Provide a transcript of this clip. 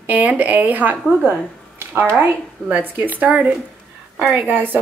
and a hot glue gun. All right, let's get started. All right guys, so